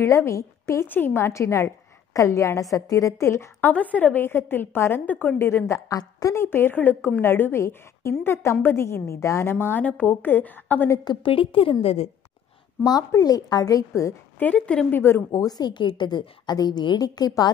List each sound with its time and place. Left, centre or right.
0.0 s a woman's voice: left
0.8 s a woman's voice: left
3.6 s a woman's voice: centre
5.7 s a woman's voice: left
6.3 s a woman's voice: left
11.1 s a woman's voice: left
12.8 s a woman's voice: left
14.4 s a woman's voice: centre
14.9 s a woman's voice: left
15.3 s a woman's voice: left